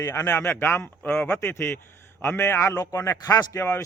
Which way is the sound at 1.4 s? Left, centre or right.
Left.